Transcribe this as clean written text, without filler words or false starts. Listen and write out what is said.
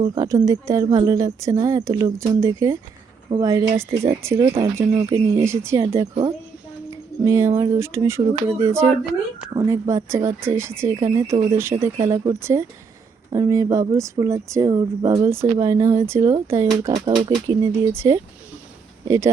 ওর cartoon দেখতে আর ভালো লাগছে না এত লোকজন দেখে। ও বাইরে আসতে চাচ্ছিল, তার জন্য ওকে নিয়ে এসেছি। আর দেখো মেয়ে আমার দুষ্টুমি শুরু করে দিয়েছে। অনেক বাচ্চা কাচ্চা এসেছে এখানে, তো ওদের সাথে খেলা করছে। আর মেয়ে বাবলস ফোলাচ্ছে, ওর বাবলসের বায়না হয়েছিল, তাই ওর কাকা ওকে কিনে দিয়েছে এটা।